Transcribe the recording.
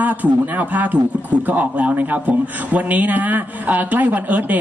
าถูนะเอาผ้าถูขูดๆก็ออกแล้วนะครับผมวันนี้นะฮะใกล้วัน Earth Day.